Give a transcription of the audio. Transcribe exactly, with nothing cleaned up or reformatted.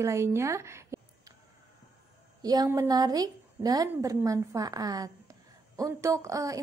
Lainnya yang menarik dan bermanfaat. Untuk uh,